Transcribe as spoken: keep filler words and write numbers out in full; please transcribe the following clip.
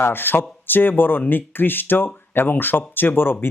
সবচেয়ে বড় নিকৃষ্ট এবং সবচেয়ে বড়।